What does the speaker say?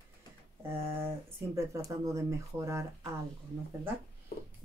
Siempre tratando de mejorar algo, ¿no es verdad?